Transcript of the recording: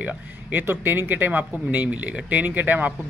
ये तो ट्रेनिंग के टाइम आपको नहीं मिलेगा। ट्रेनिंग के टाइम आपको।